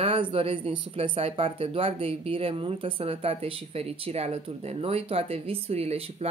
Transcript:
Îți doresc din suflet să ai parte doar de iubire, multă sănătate și fericire alături de noi, toate visurile și planurile.